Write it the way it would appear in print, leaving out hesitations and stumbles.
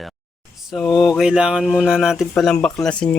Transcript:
So, kailangan muna natin palang baklasin.